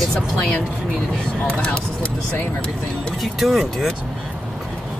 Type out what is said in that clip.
It's a planned community. All the houses look the same, everything. What are you doing, dude?